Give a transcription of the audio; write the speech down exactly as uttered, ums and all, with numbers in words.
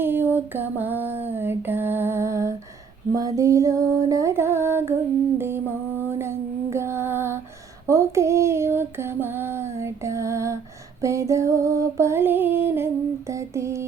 ఒక మాట మదిలోన దాగుంది మౌనంగా, ఒకే ఒక మాట పెదవోపలేనంత.